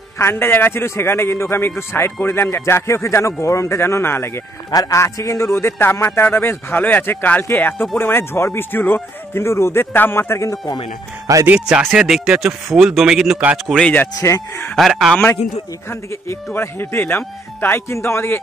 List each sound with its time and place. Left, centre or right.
0.2 s speech: left
4.6 s a man's voice: left
5.0 s speech: left
11.4 s speech: right
12.0 s speech: centre
13.7 s speech: centre
15.9 s speech: left